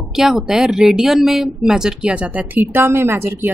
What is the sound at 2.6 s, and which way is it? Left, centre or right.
Speech, right.